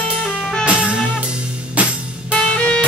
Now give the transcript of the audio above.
(no speech)